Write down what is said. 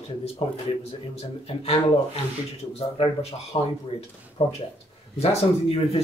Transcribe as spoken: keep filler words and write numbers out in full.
To this point that it was it was an, an analog and digital, it was very much a hybrid project. Was that something you envisaged?